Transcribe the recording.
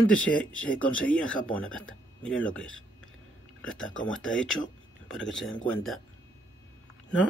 Se conseguía en Japón, acá está. Miren lo que es. Acá está cómo está hecho, para que se den cuenta, ¿no?